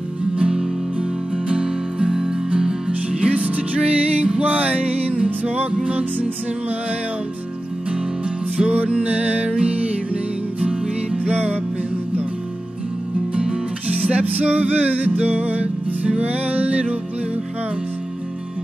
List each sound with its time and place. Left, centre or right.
0.4 s music: centre; by 5.6 s right
8.5 s music: right
10.6 s music: right
11.1 s music: right
13.8 s music: right